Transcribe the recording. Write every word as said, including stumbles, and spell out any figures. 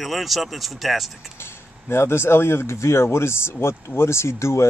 They learn something, it's fantastic. Now, this Elliot Gvir, what is what what does he do?